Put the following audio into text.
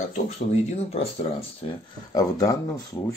О том, что на едином пространстве, а в данном случае.